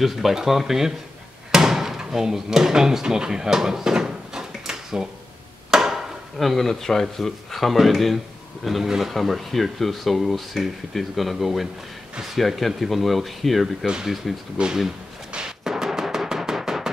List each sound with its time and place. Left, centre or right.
0.0 s speech: centre
1.5 s a sound: centre
6.3 s speech: centre
14.6 s speech: right
15.3 s music: centre